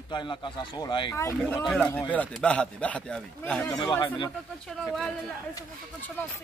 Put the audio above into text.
Está en la casa sola, conmigo Ay, no. Espérate, espérate, bájate, bájate, Avi. Mira, ese motoconcho no vale, ese motoconcho no.